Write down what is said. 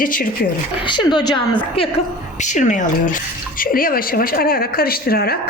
Çırpıyorum. Şimdi ocağımızı yakıp pişirmeye alıyoruz. Şöyle yavaş yavaş ara ara karıştırarak.